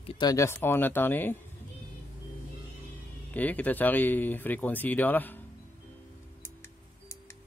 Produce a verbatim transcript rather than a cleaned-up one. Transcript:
Kita just on atas ni. Okey, kita cari frekuensi dia lah.